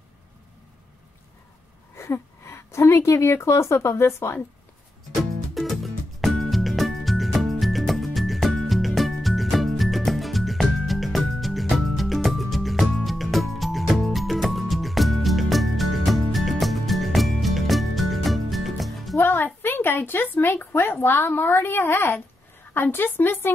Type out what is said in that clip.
Let me give you a close-up of this one. Well, I think I just may quit while I'm already ahead. I'm just missing